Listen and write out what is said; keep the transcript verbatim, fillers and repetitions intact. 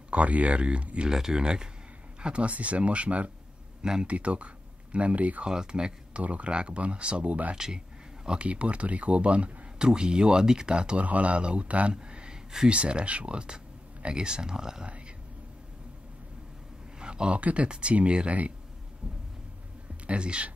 Karrierű illetőnek. Hát azt hiszem, most már nem titok, nemrég halt meg torokrákban Szabó bácsi, aki Puerto Ricóban Trujillo, a diktátor halála után fűszeres volt egészen haláláig. A kötet címére ez is.